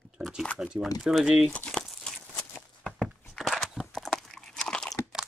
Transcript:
2021 trilogy.